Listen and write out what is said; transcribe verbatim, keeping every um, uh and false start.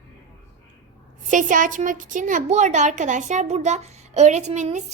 Sesi açmak için, ha bu arada arkadaşlar, burada öğretmeniniz.